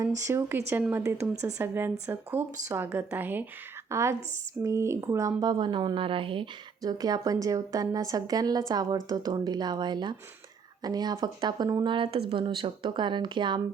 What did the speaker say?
शिव किचनमध्ये तुमचं सगळ्यांचं खूप स्वागत आहे. आज मी गुळांबा बनवणार आहे, जो की आपण जेवताना सगळ्यांनाच आवडतो तोंडी लावायला. आणि हा फक्त आपण उन्हाळ्यातच बनवू शकतो, कारण की.